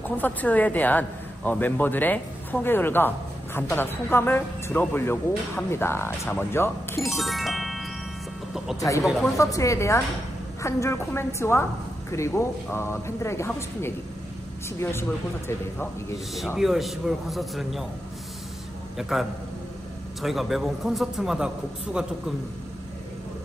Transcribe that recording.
콘서트에 대한 멤버들의 소개글과 간단한 소감을 들어보려고 합니다. 자, 먼저 키리 씨부터. 자, 이번 콘서트에 대한 한 줄 코멘트와 그리고 팬들에게 하고 싶은 얘기, 12월 15일 콘서트에 대해서 얘기해 주세요. 12월 15일 콘서트는요, 약간 저희가 매번 콘서트마다 곡수가 조금